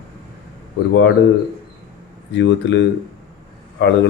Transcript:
ഒരുപാട് ജീവിതത്തിൽ ആളുകൾ.